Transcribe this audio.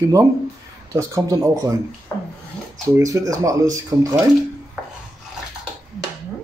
Genommen. Das kommt dann auch rein. So, jetzt wird erstmal alles, kommt rein.